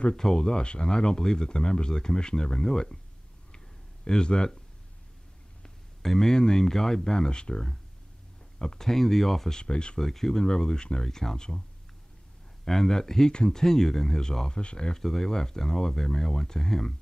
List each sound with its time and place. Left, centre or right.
0.1 s speech: centre
4.1 s speech: left
6.0 s speech: centre
7.1 s speech: left
8.7 s speech: centre
9.6 s speech: left
9.9 s speech: centre
12.6 s speech: centre
14.5 s speech: left
14.9 s speech: centre